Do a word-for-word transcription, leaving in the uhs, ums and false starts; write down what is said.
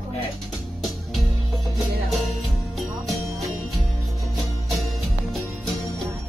Eh.